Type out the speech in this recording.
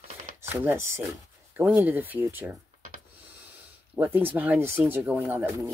So let's see. Going into the future, what things behind the scenes are going on that we need